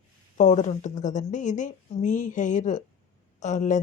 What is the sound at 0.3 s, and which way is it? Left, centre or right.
A woman's voice, left.